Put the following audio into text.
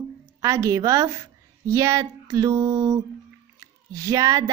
आगे वफ, यतलू।